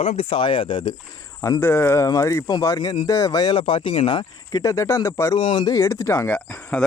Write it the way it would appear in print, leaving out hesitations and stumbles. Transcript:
அப்படி சாயாது அது. அந்த மாதிரி இப்போ பாருங்கள், இந்த வயலை பார்த்தீங்கன்னா கிட்டத்தட்ட அந்த பருவம் வந்து எடுத்துட்டாங்க.